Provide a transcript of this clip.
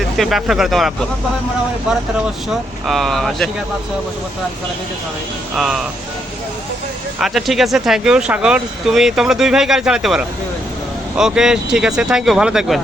ব্যবসা করে তোমার আব্বু? আমার বাবা মোটামুটি 12-13 বছর। আমার শিকার 5-6 বছর বর্তমান চালা বেঁচে চালাই। আচ্ছা ঠিক আছে, thank you সাগর। তোমরা দুই ভাই গাড়ি চালাতে পারো। ওকে ঠিক আছে, thank you, ভালো থাকবেন।